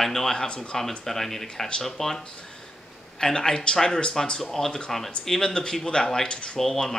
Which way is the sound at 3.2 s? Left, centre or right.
Centre.